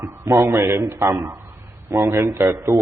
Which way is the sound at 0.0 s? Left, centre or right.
Right.